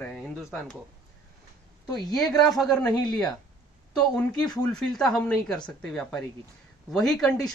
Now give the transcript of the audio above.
रहे हैं हिंदुस्तान को। तो ये ग्राफ अगर नहीं लिया तो उनकी फुलफिलता हम नहीं कर सकते व्यापारी की। वही कंडीशन।